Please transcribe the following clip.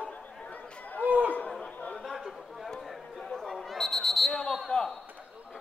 Kde je lopta?